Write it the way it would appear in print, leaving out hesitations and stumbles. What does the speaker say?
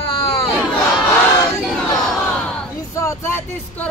337 crore.